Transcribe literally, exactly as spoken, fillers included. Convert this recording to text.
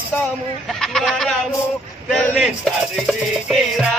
Tamu, suaramu terlintas di pikiran.